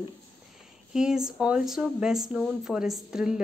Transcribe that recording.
He is also best known for his thriller.